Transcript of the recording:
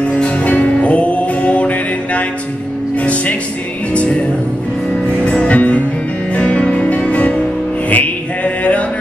Oh, in 1962, he had under.